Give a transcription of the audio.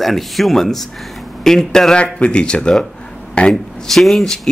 And humans interact with each other and change.